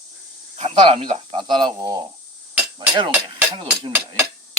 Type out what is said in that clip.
간단합니다. 간단하고 뭐 애로운 게 하나도 없습니다.